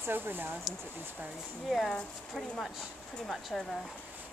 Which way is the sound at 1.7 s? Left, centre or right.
Centre.